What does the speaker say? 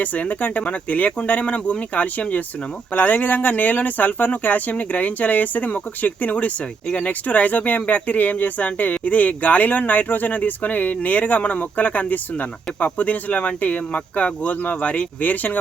చేస్తుంది. ఎందుకంటే మనకు తెలియకుండానే మనం భూమిని కాలుష్యం చేస్తున్నాము. మళ్ళీ అదే విధంగా నేలలోని సల్ఫర్ ను కాల్షియం ని గ్రహించేలా చేస్తుంది, మొక్కకు శక్తిని కూడా ఇస్తుంది. ఇక next rhizobium bacteria ఏం చేస్తుంది అంటే ఇది గాలిలోని నైట్రోజన్ తీసుకొని నేరుగా మన మొక్కలకు అందిస్తుంది అన్న. పప్పు దినుసుల వంటి మక్క, గోధుమ, వరి, వేరుశనగ.